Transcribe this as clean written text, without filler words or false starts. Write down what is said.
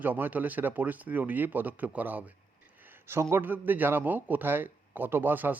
জমায়েত হলে সেটা পরিস্থিতি অনুযায়ী পদক্ষেপ করা হবে। সংগঠকদের জানাবো কোথায় কত বাস।